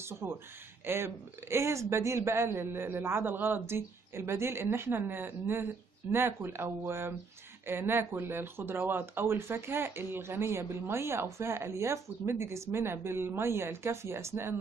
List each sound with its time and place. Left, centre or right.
0.0 s speech: right